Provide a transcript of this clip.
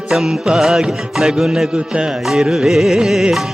ತಂಪಾಗಿ ನಗು ನಗುತ್ತಾ ಇರುವೆ.